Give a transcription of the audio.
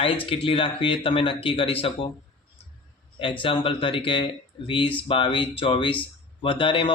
Size કેટલી રાખવી એ તમે નક્કી કરી શકો. એક્ઝામ્પલ તરીકે 20, 22, 24, વધારેમાં.